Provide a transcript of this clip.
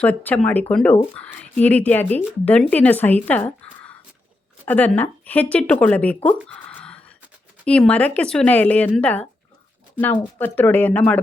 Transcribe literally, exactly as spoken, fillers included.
ಸ್ವಚ್ಛ ಮಾಡಿಕೊಂಡು ಈ ರೀತಿಯಾಗಿ ದಂಟಿನ ಸಹಿತ ಅದನ್ನು ಹೆಚ್ಚಿಟ್ಟುಕೊಳ್ಳಬೇಕು. ಈ ಮರಕೆಸುವಿನ ಎಲೆಯಿಂದ ನಾವು ಪತ್ರೊಡೆಯನ್ನು ಮಾಡ.